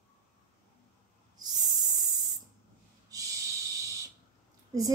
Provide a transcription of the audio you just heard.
S, Sh, Z.